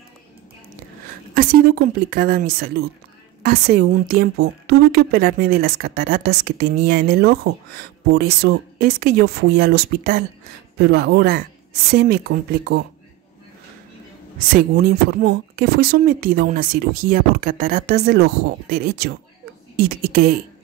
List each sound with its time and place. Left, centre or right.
1.3 s a woman's voice: right
14.5 s a woman's voice: right